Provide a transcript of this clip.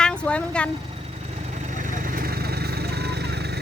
างสวยเหมือนกัน